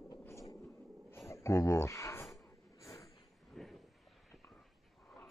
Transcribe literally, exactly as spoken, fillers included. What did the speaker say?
Bu kadar.